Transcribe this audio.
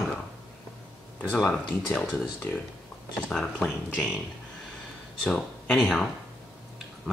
There's a lot of detail to this dude. She's not a plain Jane. So anyhow,